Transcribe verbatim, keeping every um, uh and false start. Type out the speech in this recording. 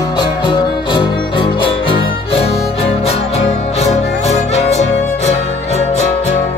(no speech)